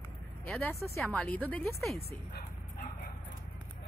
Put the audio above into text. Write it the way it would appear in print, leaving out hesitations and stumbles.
E adesso siamo a Lido degli Estensi.